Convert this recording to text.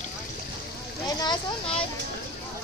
Đây nơi xuống nơi.